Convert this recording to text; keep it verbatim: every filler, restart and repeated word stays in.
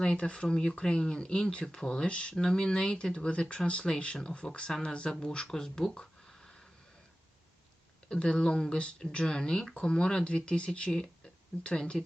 From Ukrainian into Polish, nominated with a translation of Oksana Zabushko's book The Longest Journey, Komora дві тисячі.